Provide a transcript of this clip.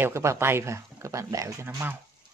Đeo cái bao tay vào, các bạn đảo cho nó mau.